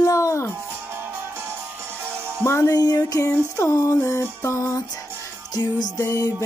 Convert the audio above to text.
Love. Monday you can fall apart. Tuesday.